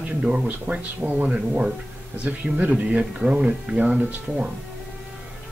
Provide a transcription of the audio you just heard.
Dungeon door was quite swollen and warped, as if humidity had grown it beyond its form.